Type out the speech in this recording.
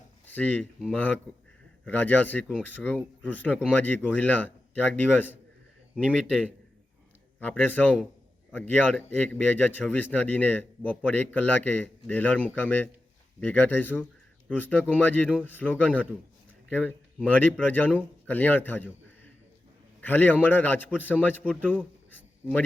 શ્રી મહારાજા શ્રી કૃષ્ણકુમારજી ગોહિલના ત્યાગ દિવસ નિમિત્તે આપણે સૌ 11/1/2026ના દિને બપોર 1 કલાકે દેલાડ મુકામે ભેગા થઈશું. કૃષ્ણકુમારજીનું સ્લોગન હતું કે મારી પ્રજાનું કલ્યાણ થાજો. ખાલી અમારા રાજપૂત સમાજ પૂરતું.